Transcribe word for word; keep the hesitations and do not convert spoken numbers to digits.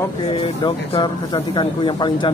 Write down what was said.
Oke, dokter kecantikanku yang paling cantik.